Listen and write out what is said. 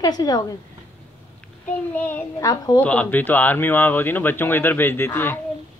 कैसे जाओगे? आप हो तो अभी तो आर्मी वहाँ होती है ना, बच्चों को इधर भेज देती है।